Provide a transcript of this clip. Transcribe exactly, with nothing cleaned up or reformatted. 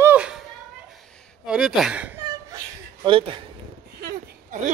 Ahorita. Ahorita. Arriba.